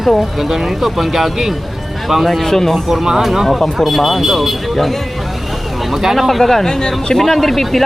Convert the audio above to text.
Ito. Ganda na nito, pang jogging. Pang Nike no? Pang pormahan, no? Oh, pampurmahan. Ito. Yan. Oh, magkano? Ano paggagan? 750.